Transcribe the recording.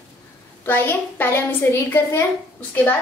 तो आइए पहले हम इसे रीड करते हैं, उसके बाद।